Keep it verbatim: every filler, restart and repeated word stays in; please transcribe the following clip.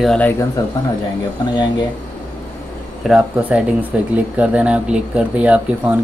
वाला icon open हो जाएंगे ओपन हो जाएंगे। फिर आपको सेटिंग्स पे क्लिक कर देना है। क्लिक करते ही आपके फ़ोन।